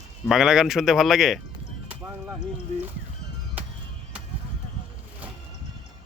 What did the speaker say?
বাংলা গান শুনতে ভাল লাগে? বাংলা, হিন্দি।